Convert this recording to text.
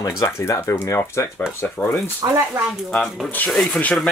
Exactly that, building the architect about Seth Rollins. I like Randy Orton. Which Ethan should have